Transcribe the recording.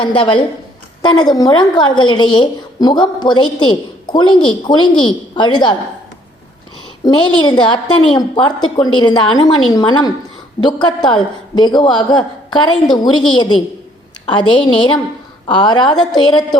வந்தவள் தனது முழங்கால்களிடையே முகம் புதைத்து குலுங்கி குலுங்கி அழுதாள். மேலிருந்து அத்தனையும் பார்த்து கொண்டிருந்த அனுமனின் மனம் துக்கத்தால் வெகுவாக கரைந்து உருகியது. அதே நேரம் ஆறாத துயரத்தோடு.